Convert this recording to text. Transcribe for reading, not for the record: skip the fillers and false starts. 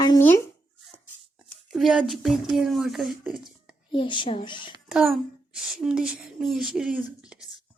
Şermin Birazcık bekleyelim arkadaşlar. Yaşar. Tamam. Şimdi Şermin Yaşar'ı yazabiliriz.